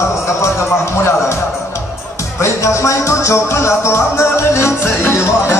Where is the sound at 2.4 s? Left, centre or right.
Left.